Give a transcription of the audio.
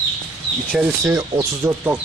İçerisi 34.